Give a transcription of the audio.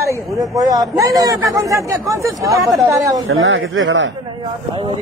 मुझे कोई आपको नहीं, आपका कौन से उसके तहत अधिकार है? चलना किस लिए खड़ा है?